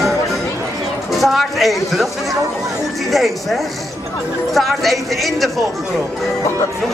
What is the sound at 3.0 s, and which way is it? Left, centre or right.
Speech, centre.